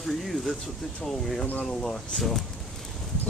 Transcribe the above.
For you, that's what they told me. I'm out of luck, so.